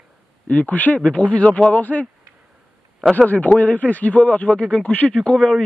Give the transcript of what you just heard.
Il est couché, mais profite-en pour avancer. Ah ça, c'est le premier réflexe qu'il faut avoir. Tu vois quelqu'un couché, tu cours vers lui.